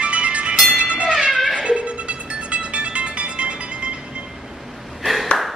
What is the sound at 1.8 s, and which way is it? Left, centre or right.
Music, right.